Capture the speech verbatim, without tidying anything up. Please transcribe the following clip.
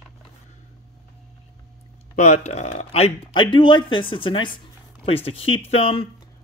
But uh, I, I do like this. It's a nice place to keep them.